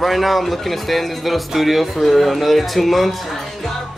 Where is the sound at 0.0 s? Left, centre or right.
Centre.